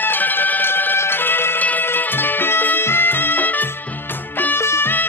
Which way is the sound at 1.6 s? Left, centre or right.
Left.